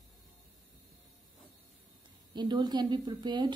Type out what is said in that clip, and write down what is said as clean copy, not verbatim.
Indole can be prepared.